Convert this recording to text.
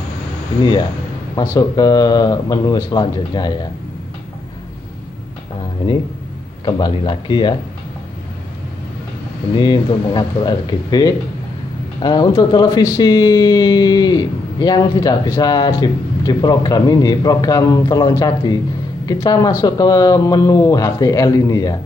Ini ya, masuk ke menu selanjutnya ya. Nah, ini kembali lagi ya. Ini untuk mengatur RGB. Untuk televisi yang tidak bisa di program ini, program terloncati, kita masuk ke menu HTL ini ya.